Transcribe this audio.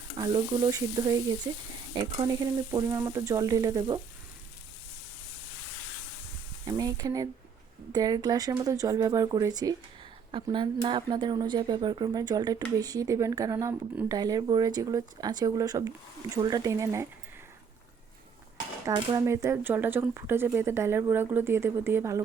আলুগুলো সিদ্ধ হয়ে গেছে। এখন এখানে আমি পরিমাণ মতো জল ঢেলে দেবো। আমি এখানে 1.5 গ্লাসের মতো জল ব্যবহার করেছি। আপনার না আপনাদের অনুযায়ী ব্যবহার করবেন। জলটা একটু বেশিই দেবেন, কেননা ডালের বড়ে যেগুলো আছে ওগুলো সব ঝোলটা টেনে নেয়। তারপর আমি এতে জলটা যখন ফুটে যাবে এতে ডালের বড়াগুলো দিয়ে দেবো, দিয়ে ভালো।